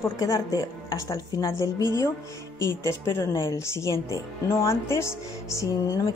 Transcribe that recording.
Por quedarte hasta el final del vídeo y te espero en el siguiente. No antes, si no me